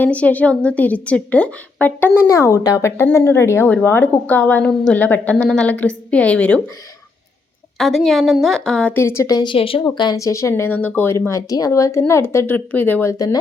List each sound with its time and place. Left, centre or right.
0.0 s a woman's voice: left
2.2 s a woman's voice: left
7.8 s a woman's voice: centre
8.9 s a woman's voice: left
9.2 s speech: left
10.2 s speech: left
10.5 s a woman's voice: left
11.3 s speech: left
12.5 s a woman's voice: left
13.1 s speech: left